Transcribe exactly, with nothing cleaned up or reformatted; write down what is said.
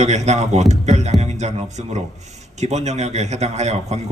해당하고 특별 양형인자는 없으므로 기본 영역에 해당하여 권고.